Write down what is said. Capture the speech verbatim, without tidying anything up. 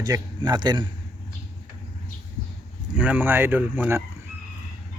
Project natin. Yun lang mga idol muna.